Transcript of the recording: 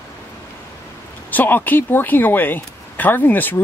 So I'll keep working away, carving this root.